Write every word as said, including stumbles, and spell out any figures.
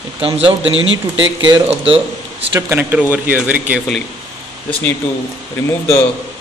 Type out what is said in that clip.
It comes out. Then you need to take care of the strip connector over here very carefully. Just need to remove the